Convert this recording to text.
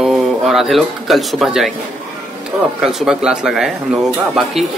और आधे लोग कल सुबह जाएंगे। तो अब कल सुबह क्लास लगाए हम लोगों का। बाकी।